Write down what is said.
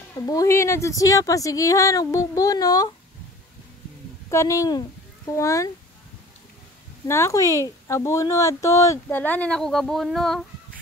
Buhi na jud siya pasigihan og bubo no. Kaning kuan. Na ako'y abono adto, dalanin ako abono.